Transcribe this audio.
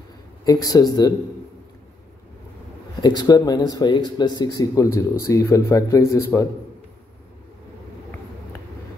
X such that x square minus 5x plus 6 equals 0. See, if I'll factorize this part,